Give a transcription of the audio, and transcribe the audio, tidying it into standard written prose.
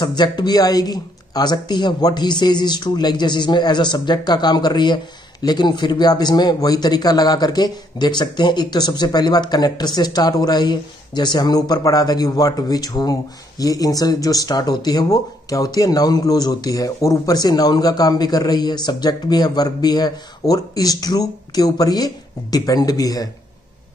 Subject भी आएगी, आ सकती है। What he says is true, like जैसे इसमें as a subject का काम कर रही है, लेकिन फिर भी आप इसमें वही तरीका लगा करके देख सकते हैं। एक तो सबसे पहली बात कनेक्टर से स्टार्ट हो रही है, जैसे हमने ऊपर पढ़ा था कि what, which, whom, ये इनसे जो स्टार्ट होती है वो क्या होती है, नाउन क्लोज होती है, और ऊपर से नाउन का काम भी कर रही है, सब्जेक्ट भी है, वर्ब भी है, और is true के ऊपर ये डिपेंड भी है।